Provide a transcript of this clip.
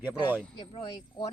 เรียบร้อย เรียบร้อยก่อน